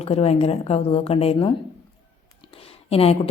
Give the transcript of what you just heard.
ഭയങ്കര കൗതുകമൊക്കെ ഉണ്ടായിരുന്നു. ഇനായക്കുട്ടി.